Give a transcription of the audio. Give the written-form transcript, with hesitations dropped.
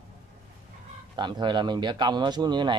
Tạm thời là mình bẻ cong nó xuống như thế này.